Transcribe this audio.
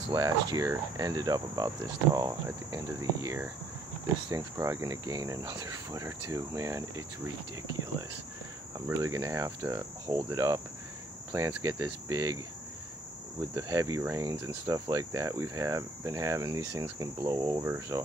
Last year ended up about this tall at the end of the year. This thing's probably gonna gain another foot or two, man. It's ridiculous. I'm really gonna have to hold it up. Plants get this big with the heavy rains and stuff like that we've been having. These things can blow over, so.